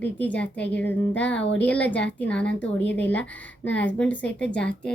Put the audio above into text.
ಪ್ರೀತಿ ಜಾಸ್ತಿ ಆಗಿರೋದ್ರಿಂದ ಹೊಡಿಯಲ್ಲ ಜಾಸ್ತಿ, ನಾನಂತೂ ಹೊಡಿಯೋದೇ ಇಲ್ಲ. ನನ್ನ ಹಸ್ಬೆಂಡ್ ಸಹಿತ ಜಾಸ್ತಿ.